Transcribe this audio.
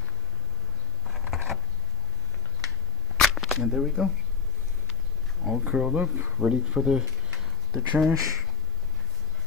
And there we go. All curled up, ready for the trash.